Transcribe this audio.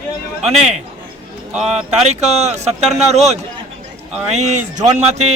અને તારીખ 17ના રોજ અહીં ઝોનમાંથી.